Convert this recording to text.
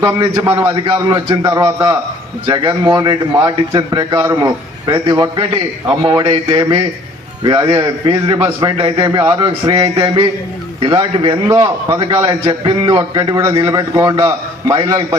నుంచి మనం అధికారంలో వచ్చిన తర్వాత జగన్మోహన్ రెడ్డి మాట ఇచ్చిన ప్రకారము ప్రతి ఒక్కటి అమ్మఒడి అయితేమి, అదే ఫీజు రీయింబర్స్మెంట్ అయితేమి, ఆరోగ్యశ్రీ అయితేమి, ఇలాంటివి ఎన్నో పథకాలు ఆయన చెప్పింది ఒక్కటి కూడా నిలబెట్టుకోకుండా మహిళలకు.